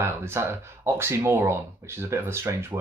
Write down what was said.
Is that an oxymoron, which is a bit of a strange word?